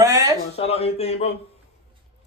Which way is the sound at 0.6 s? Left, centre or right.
Left.